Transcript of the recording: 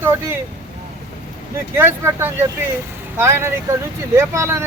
తోటి నీ కేసు పెట్టని చెప్పి ఆయనని ఇక్కడి నుంచి లేపాలని.